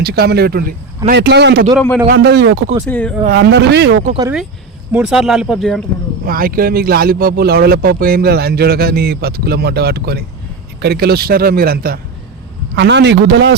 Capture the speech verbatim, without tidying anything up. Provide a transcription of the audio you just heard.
మంచి కామెంట్ పెట్టుండ్రి. అన్న, ఎట్లాగో అంత దూరం పోయినా అందరివి ఒక్కొక్కరి అందరివి ఒక్కొక్కరివి మూడు సార్లు లాలీపాప్ చేయంటున్నాడు. మాకే మీకు లాలీపాపు లవడల పాపు ఏం లేదు. అంజోడగా నీ బతుకుల మొట్ట పట్టుకొని ఎక్కడికి వెళ్ళి వచ్చినారా మీరంతా? అన్న, నీ గుద్దల.